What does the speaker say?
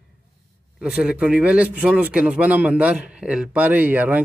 Los electroniveles pues, son los que nos van a mandar el pare y arranque.